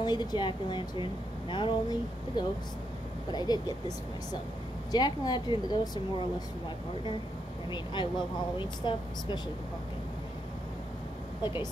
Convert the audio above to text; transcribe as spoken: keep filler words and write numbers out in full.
Only the jack-o'-lantern, not only the ghost, but I did get this for myself. Jack-o'-lantern and the ghost are more or less for my partner. I mean, I love Halloween stuff, especially the pumpkin. Like I